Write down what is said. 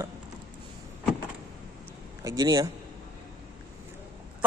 Kayak gini ya.